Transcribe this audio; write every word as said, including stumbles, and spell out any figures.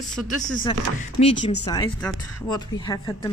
So this is a medium size, that what we have at the